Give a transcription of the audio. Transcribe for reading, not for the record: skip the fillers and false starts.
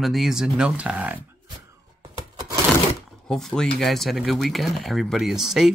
Of these in no time. Hopefully you guys had a good weekend. Everybody is safe.